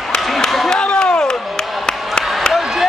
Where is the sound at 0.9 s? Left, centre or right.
Left.